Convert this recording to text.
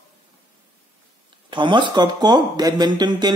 Thomas cup को badminton के।